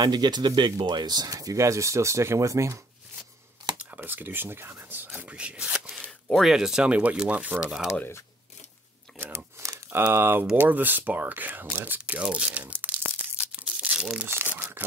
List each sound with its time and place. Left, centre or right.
0.0 s speech: right
3.9 s speech: right; by 5.9 s centre
5.9 s camera: centre
6.4 s speech: centre
10.1 s speech: right
12.2 s speech: centre
13.4 s tearing: centre
14.2 s crumpling: right